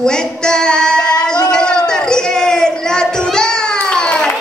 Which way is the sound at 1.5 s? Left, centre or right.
Centre.